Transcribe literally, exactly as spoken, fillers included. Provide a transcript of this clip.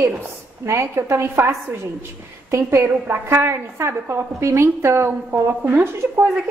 Né? Que eu também faço, gente. Tempero pra carne, sabe? Eu coloco pimentão, coloco um monte de coisa aqui.